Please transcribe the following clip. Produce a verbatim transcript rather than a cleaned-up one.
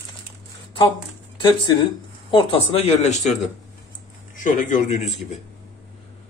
Tam tepsinin ortasına yerleştirdim. Şöyle gördüğünüz gibi.